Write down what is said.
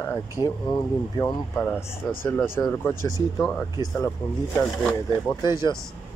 Aquí un limpión para hacer el aseo del cochecito. Aquí están las funditas de botellas.